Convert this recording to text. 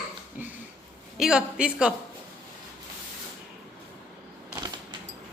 ఇగో తీసుకో.